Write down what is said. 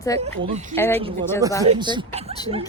Eve gideceğiz artık. Çünkü